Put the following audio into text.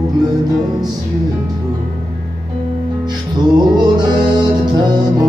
Ugleda svjetlo, što nad tamo.